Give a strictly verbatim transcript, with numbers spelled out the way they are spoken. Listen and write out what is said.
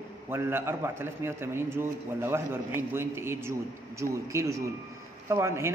ولا أربعة آلاف ومية وتمانين جول ولا واحد وأربعين فاصلة تمانية جول جول كيلو جول؟ طبعا هنا.